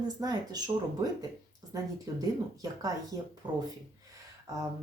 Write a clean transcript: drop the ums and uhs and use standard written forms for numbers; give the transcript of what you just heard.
Не знаєте, що робити, знайдіть людину, яка є профі.